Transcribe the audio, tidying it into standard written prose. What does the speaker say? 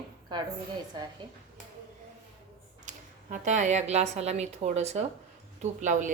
काढून घ्यायचं आहे. आता या ग्लासाला मी थोडंसं तूप लावले.